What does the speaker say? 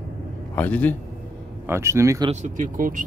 Хайде де. А че не ми харесват тия колчета.